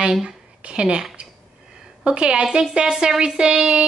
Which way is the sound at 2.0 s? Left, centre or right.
Centre.